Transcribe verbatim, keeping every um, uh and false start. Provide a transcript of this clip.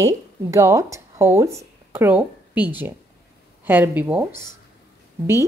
A. Goat, horse, crow, pigeon. Herbivores. B.